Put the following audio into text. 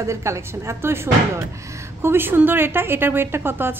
Collection এত সুন্দর, খুবই সুন্দর এটা। এটার ওয়েটটা কত আছে?